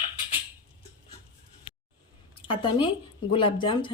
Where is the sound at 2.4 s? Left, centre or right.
Centre.